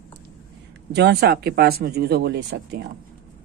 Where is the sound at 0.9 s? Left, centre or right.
Right.